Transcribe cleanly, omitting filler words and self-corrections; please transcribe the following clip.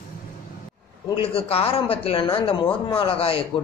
உங்களுக்கு காரம் பத்தலைன்னா இந்த மோர் மிளகாயை கூட.